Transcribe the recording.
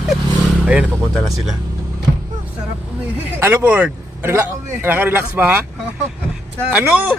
Ayan, papunta na sila. Sarap umihi. Ano, board? Naka-relax ba? Ano?